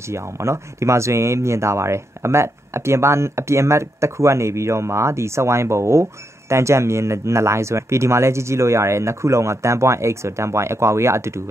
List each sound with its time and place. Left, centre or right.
0.1 s speech: right